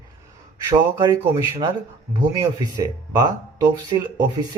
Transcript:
সহকারী কমিশনার ভূমি অফিসে বা তফসিল অফিসে।